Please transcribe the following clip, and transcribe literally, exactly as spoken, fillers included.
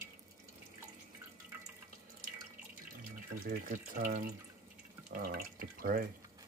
And it can be a good time uh, to pray.